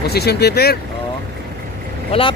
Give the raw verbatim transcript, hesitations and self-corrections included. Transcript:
Position paper? Oo. Wala.